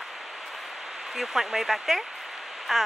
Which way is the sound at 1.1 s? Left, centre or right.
Centre.